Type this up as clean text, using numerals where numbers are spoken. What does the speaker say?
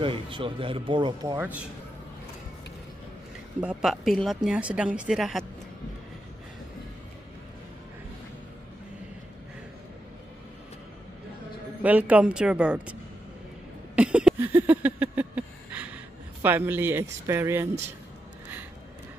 Okay, so they had to borrow parts. Bapak pilotnya sedang istirahat. Welcome to Robert. Family experience.